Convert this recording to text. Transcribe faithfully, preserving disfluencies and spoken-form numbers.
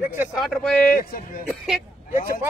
एकशे साठ रुपये, एकशे.